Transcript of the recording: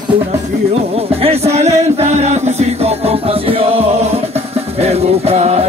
Tu nación es alentar a tus hijos con pasión, es buscar.